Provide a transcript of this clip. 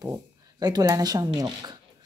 Po. Kahit wala na siyang milk.